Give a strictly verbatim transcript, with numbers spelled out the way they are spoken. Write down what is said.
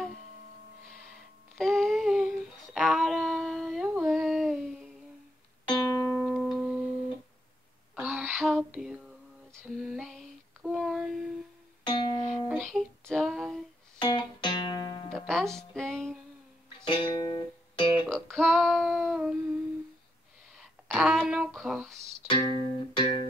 Things out of your way or help you to make one. And he does. The best things will come at no cost.